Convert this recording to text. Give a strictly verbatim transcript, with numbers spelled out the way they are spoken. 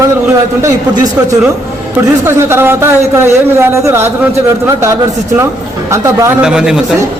ఇబ్బందులు గురి అవుతుంటే ఇప్పుడు తీసుకొచ్చారు. ఇప్పుడు తీసుకొచ్చిన తర్వాత ఇక్కడ ఏమి కాలేదు, రాత్రి నుంచే పెడుతున్నాం, టాబ్లెట్స్ ఇచ్చినాం, అంతా బాగానే ఉంది.